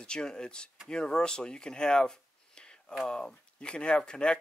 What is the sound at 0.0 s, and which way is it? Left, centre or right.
Speech, centre.